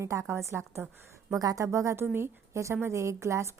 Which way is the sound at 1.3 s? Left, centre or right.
Right.